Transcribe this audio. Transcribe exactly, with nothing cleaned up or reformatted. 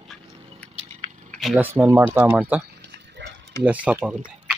ಎಲ್ಲ ಸ್ಮೆಲ್ ಮಾಡ್ತಾ ಮಾಡ್ತಾ ಇಲ್ಲೇ ಸ್ಟಾಪ್ ಆಗುತ್ತೆ.